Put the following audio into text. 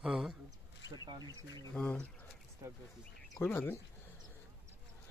हाँ हाँ, कोई बात नहीं।